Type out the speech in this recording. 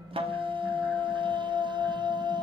(no speech)